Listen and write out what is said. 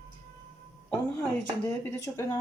Onun haricinde bir de çok önemli.